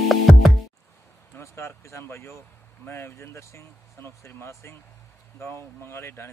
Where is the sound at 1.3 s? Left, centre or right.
Left.